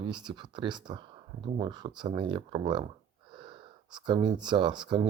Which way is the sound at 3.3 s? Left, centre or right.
Centre.